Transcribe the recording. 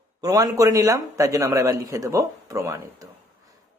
প্রমাণ করে নিলাম, তার জন্য আমরা এবার লিখে দেব প্রমাণিত।